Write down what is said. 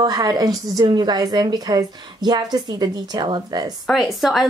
Go ahead and zoom you guys in because you have to see the detail of this. Alright, so I